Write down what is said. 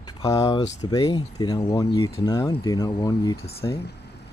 Powers to be do not want you to know and do not want you to see.